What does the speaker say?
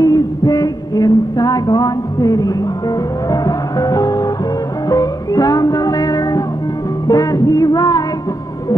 He's big in Saigon City. From the letters that he writes.